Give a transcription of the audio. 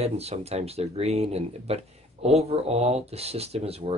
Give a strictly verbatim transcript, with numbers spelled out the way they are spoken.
and sometimes they're green, and but overall the system is working.